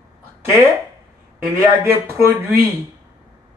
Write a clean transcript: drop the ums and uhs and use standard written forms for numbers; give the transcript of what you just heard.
Ok? Il y a des produits.